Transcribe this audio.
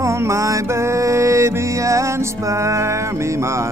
On my baby and spare me my.